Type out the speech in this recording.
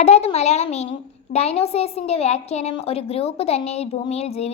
അതായത് മലയാളം മീനിങ്, ഡൈനോസേഴ്സിന്റെ വ്യാഖ്യാനം ഒരു ഗ്രൂപ്പ് തന്നെ ഭൂമിയിൽ.